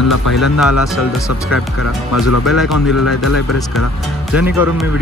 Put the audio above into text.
पहिल्यांदा आला असेल तर सबस्क्राईब करा, बाजूला बेल आयकॉन दिलेला आहे त्यालाही प्रेस करा, जेणेकरून मी.